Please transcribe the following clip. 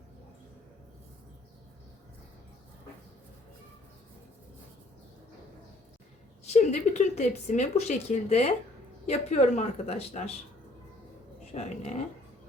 Şimdi bütün tepsimi bu şekilde yapıyorum arkadaşlar. Şöyle.